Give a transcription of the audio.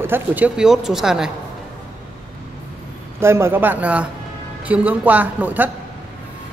Nội thất của chiếc Vios số sàn này. Đây, mời các bạn chiêm ngưỡng qua nội thất.